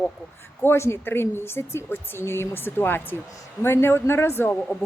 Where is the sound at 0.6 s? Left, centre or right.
Left.